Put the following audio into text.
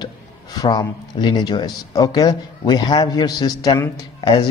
from LineageOS. Okay, we have here system. As